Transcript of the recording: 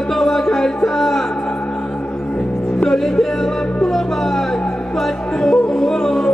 Золотого кольца, все летело в пропасть во тьму.